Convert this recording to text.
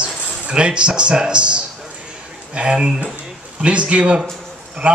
Great success. And please give a round.